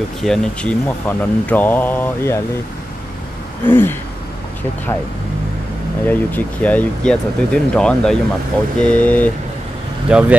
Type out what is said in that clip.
Khiav nws tsis muaj qhov nrov nrov ib yam li tsheb thaim. Yog yus tsis khiav yus cia thaum twg twb nrov ntawd yus mam pauv ces cov